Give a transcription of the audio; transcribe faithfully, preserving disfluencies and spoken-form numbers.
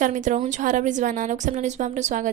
નમસ્કાર મિત્રો, હું છું આરબ રિઝવાના, લોકસભા ન્યૂઝમાં આપનું સ્વાગત.